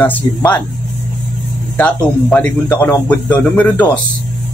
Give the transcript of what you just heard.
Si Man Datum Baligunda ko naman buddo numero 2.